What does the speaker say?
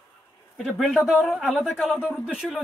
এটা বেলটা দেওয়ার আলাদা কালার দেওয়ার উদ্দেশ্য হলো।